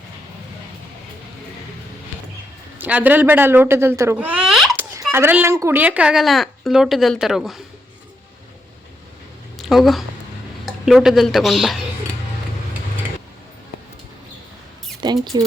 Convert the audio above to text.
ಅದ್ರಲ್ಲಿ ಬೇಡ, ಲೋಟದಲ್ಲಿ ತರೋಗು. ಅದ್ರಲ್ಲಿ ನಂಗೆ ಕುಡಿಯೋಕ್ಕಾಗಲ್ಲ, ಲೋಟದಲ್ಲಿ ತರೋಗು. ಹೋಗು, ಲೋಟದಲ್ಲಿ ತಗೊಂಡು ಬಾ. Thank you.